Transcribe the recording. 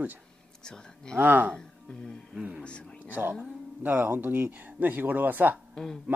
じゃん。そうだね。うん。うん。すごいな。そう。だから本当にね、日頃はさ、ま